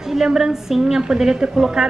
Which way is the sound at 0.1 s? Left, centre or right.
Centre.